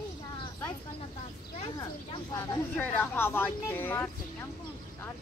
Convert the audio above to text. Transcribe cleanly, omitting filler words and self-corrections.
Բայց Ուժերը հավաքեց։ Մարդը կյանքում։